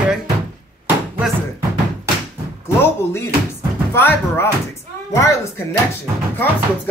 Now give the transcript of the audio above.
Okay? Listen, global leaders, fiber optics, wireless connection, CommScope's